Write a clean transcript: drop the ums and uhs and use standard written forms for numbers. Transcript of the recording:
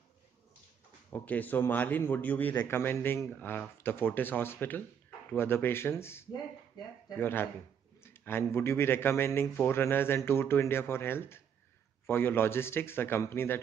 Okay, so Marlene, would you be recommending the Fortis Hospital to other patients? Yeah, definitely. You are happy. And would you be recommending Forerunners and Tour to India for Health for your logistics, the company that